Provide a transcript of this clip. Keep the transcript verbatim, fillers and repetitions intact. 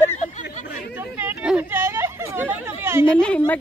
जब पेट में कुछ जाएगा रोना भी तभी आएगा। नहीं नहीं मैं।